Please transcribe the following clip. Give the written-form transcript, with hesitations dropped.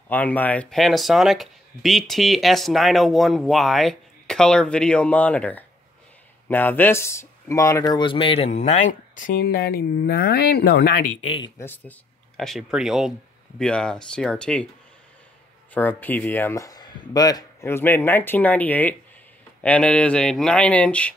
On my Panasonic BTS901Y color video monitor. Now this monitor was made in 1999? No, 98. This actually pretty old CRT for a PVM. But it was made in 1998, and it is a 9-inch.